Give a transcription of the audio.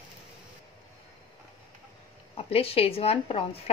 आपले Schezwan prawns fry.